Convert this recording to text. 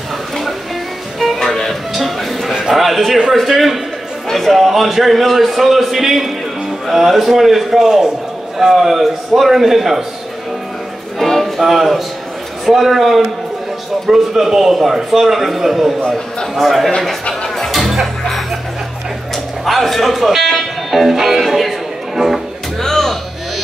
All right, this is your first tune. It's on Jerry Miller's solo CD. This one is called Slaughter in the Hen House. Slaughter on Roosevelt Boulevard. Slaughter on Roosevelt Boulevard. All right, here we go. I was so close.